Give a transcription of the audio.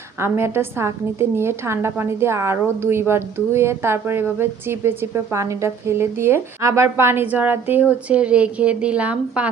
আমি একটা ছাঁকনিতে নিয়ে ঠান্ডা পানি দিয়ে আরও দুইবার ধুয়ে তারপর এভাবে চিপে চিপে পানিটা ফেলে দিয়ে আবার পানি ঝরাতে হচ্ছে রেখে দিলাম।